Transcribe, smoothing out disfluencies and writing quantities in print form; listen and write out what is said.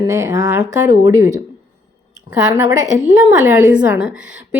ആൾക്കാർ ഓടി വരും. കാരണം അവിടെ എല്ലാം മലയാളീസാണ്.